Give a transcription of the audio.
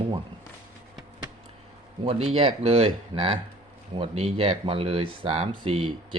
ม่วง งวดนี้แยกเลยนะ งวดนี้แยกมาเลย 3 4 7